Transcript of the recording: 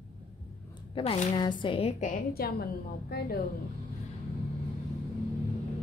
Các bạn sẽ kẻ cho mình một cái đường.